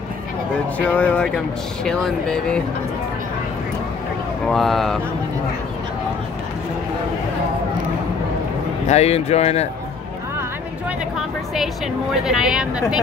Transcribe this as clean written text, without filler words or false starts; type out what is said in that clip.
The chili like I'm chilling, baby. Wow. How you enjoying it? I'm enjoying the conversation more than I am the thing.